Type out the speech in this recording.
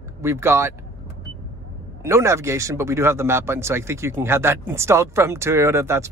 We've got no navigation, but we do have the map button, so I think you can have that installed from Toyota if that's